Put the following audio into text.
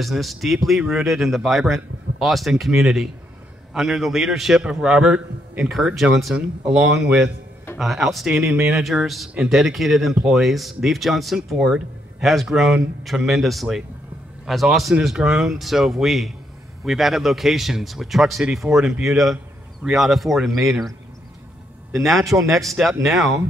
Business deeply rooted in the vibrant Austin community. Under the leadership of Robert and Kurt Johnson, along with outstanding managers and dedicated employees, Leif Johnson Ford has grown tremendously. As Austin has grown, so have we. We've added locations with Truck City Ford in Buda, Riata Ford in Manor. The natural next step now